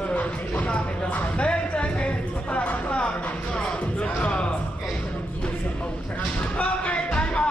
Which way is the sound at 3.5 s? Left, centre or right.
Left.